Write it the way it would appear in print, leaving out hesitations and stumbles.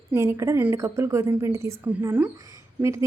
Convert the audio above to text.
నేను ఇక్కడ 2 కప్పులు గోధుమ పిండి తీసుకుంటున్నాను. మీరు.